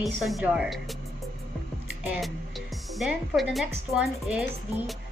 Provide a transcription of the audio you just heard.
Mason jar. And then for the next one is the